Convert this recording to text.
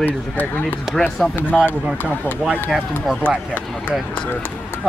Leaders, okay? If we need to dress something tonight, we're going to come for a white captain or a black captain, okay? Yes, sir.